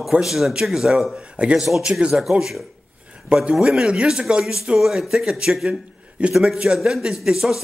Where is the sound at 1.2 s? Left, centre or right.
Right.